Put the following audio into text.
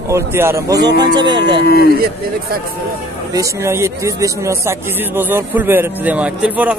6,5. Bozor qancha berdi? 7 58. 5 million 700, 5 million 800 bozor pul beribdi demak. Telefon.